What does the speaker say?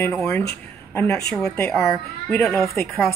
Orange. I'm not sure what they are. We don't know if they cross.